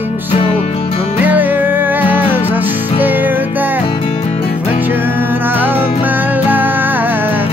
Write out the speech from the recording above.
So familiar as I stare at that reflection of my life.